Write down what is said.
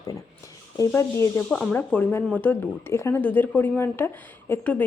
না। এবার দিয়ে দেবো আমরা পরিমাণ মতো দুধ। এখানে দুধের পরিমাণটা একটু।